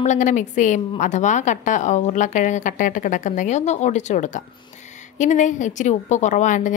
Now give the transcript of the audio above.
നമ്മളിങ്ങനെ മിക്സ് ചെയ്യുമ്പം അഥവാ കട്ട ഉരുളക്കിഴങ്ങ് കട്ടയായിട്ട് കിടക്കുന്നെങ്കിൽ ഒന്ന് ഒടിച്ചു കൊടുക്കാം. ഇനി ദേ ഇച്ചിരി ഉപ്പ് കുറവായതുകൊണ്ട്.